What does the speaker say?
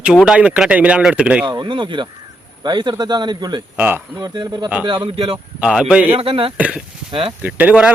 ചൂടായി നിൽക്കുന്ന ടൈമിലാണല്ലോ എടുത്തിക്കണേ. ഒന്നും നോക്കിയില്ല, പൈസ എടുത്താ അങ്ങനെ ഇരിക്കുള്ളേ. ഒന്ന് മേടിച്ചാൽ ചിലപ്പോ ഒരു 10 രൂപ ലാഭം കിട്ടിയാലോ? ഇപ്പൊ കണക്കന്നെ. കിട്ടല് കുറെ.